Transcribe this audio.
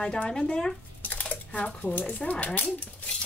Diamond there. How cool is that, right?